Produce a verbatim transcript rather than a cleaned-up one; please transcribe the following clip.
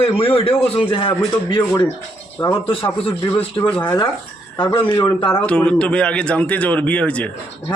মুই ওইটাও করছুম যে হ্যাঁ, মুই তো বিয়ে করিম, এখন তো সব কিছু ডিভোর্স টিভোর্স হয়ে যাক, তারপরে মুই করিম, তার আগে করিম না। তো তুমি আগে জানতে যে ওর বিয়ে হয়েছে?